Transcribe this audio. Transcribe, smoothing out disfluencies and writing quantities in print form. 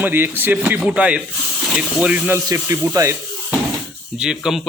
मध्ये एक सेफ्टी बूट आहेत, एक ओरिजिनल सेफ्टी बूट आहेत जे.